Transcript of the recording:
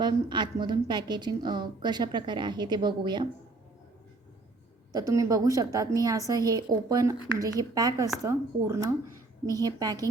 पण आतमधून पॅकेजिंग कशा प्रकारे आहे ते बघूया. तर तुम्ही बघू शकतात, मी असं हे ओपन म्हणजे हे पॅक असतं पूर्ण. मी हे पॅकिंग.